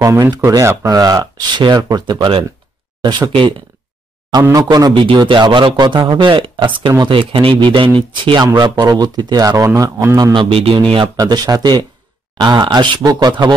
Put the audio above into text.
Comment করে আপনারা share করতে পারেন। দর্শক, অন্য কোনো ভিডিওতে আবারও কথা হবে। আজকের মতো এখানেই বিদায় নিচ্ছি। আমরা পরবর্তীতে আরো অন্যান্য ভিডিও নিয়ে আপনাদের সাথে আসবো, কথা।